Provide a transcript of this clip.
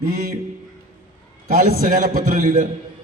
मी कालच सगळ्यांना पत्र लिहिलं.